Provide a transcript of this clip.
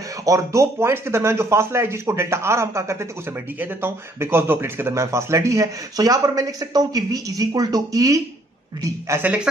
और दो पॉइंट्स के दरमियान जो फासला है जिसको डेल्टा आर हम कहा करते थे उसे मैं डी कह देता हूं, because दो प्लेट्स के दरमियान फासला डी है। सो यहां पर मैं लिख सकता हूं कि V is equal to E D, ऐसे लिख।